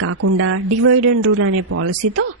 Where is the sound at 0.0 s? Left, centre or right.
Right.